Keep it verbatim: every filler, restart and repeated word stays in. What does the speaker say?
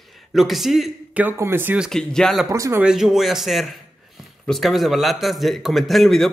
Lo que sí quedo convencido es que ya la próxima vez yo voy a hacer los cambios de balatas. Ya comenté en el video.